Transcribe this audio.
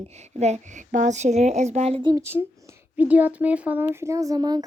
Ve bazı şeyleri ezberlediğim için video atmaya falan filan zaman.